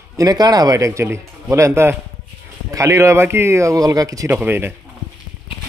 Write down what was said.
ଇନେ କାଣା ହେବା ଏଇଟା ଆକ୍ଚୁଆଲି? ବୋଲେ ଏନ୍ତା ଖାଲି ରହେବା କି ଆଉ ଅଲଗା କିଛି ରଖବେ ଇନେ?